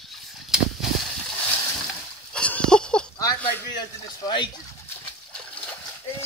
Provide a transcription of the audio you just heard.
I ain't made videos in this for ages.